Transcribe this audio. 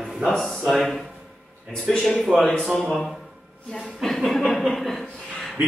Last slide, and especially for Alexandra. Yeah.